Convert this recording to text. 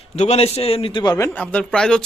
দোকানে এসে নিতে পারবেন। আপনার প্রাইস হচ্ছে।